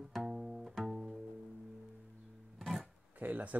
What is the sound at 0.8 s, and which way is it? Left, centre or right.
Pizzicato, centre.